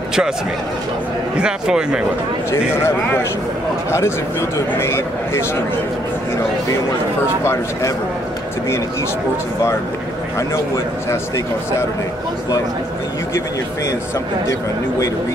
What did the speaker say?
Trust me. He's not Floyd Mayweather. J'Leon, I have a question. How does it feel to have made history, you know, being one of the first fighters ever to be in an esports environment? I know what's at stake on Saturday, but you giving your fans something different, a new way to reach.